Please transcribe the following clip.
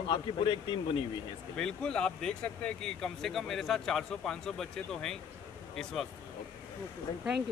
आपकी पूरी एक टीम बनी हुई है इसके लिए। बिल्कुल, आप देख सकते हैं कि कम से कम मेरे साथ 400-500 बच्चे तो हैं ही इस वक्त। Thank you.